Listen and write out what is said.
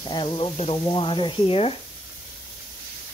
Add a little bit of water here.